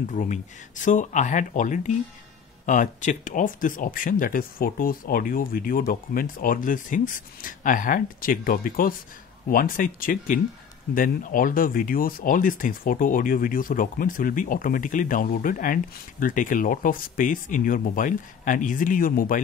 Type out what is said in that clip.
Roaming. So I had already checked off this option, that is photos, audio, video, documents, all these things I had checked off, because once I check in, then all the videos, all these things, photo, audio, videos or documents will be automatically downloaded and it will take a lot of space in your mobile, and easily your mobile